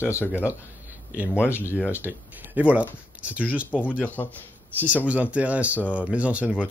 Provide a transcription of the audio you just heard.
À ce gars-là, et moi je l'ai acheté. Et voilà, c'était juste pour vous dire ça. Si ça vous intéresse, mes anciennes voitures,